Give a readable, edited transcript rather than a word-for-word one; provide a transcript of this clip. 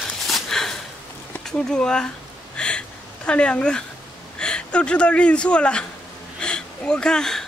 楚楚啊，他两个都知道认错了，我看。